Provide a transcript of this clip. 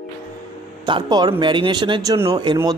তারপর ম্যারিনেশনের জন্য এর মধ্যে।